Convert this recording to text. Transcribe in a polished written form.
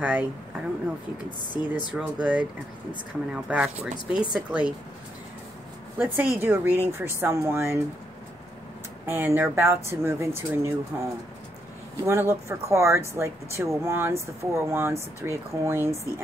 Okay, I don't know if you can see this real good. Everything's coming out backwards. Basically, let's say you do a reading for someone and they're about to move into a new home. You want to look for cards like the Two of Wands, the Four of Wands, the Three of Coins, the